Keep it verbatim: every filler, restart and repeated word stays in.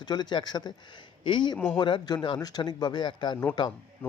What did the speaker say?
চলেছে একসাথে। এই মহড়ার জন্য আনুষ্ঠানিকভাবে একটা নোটাম।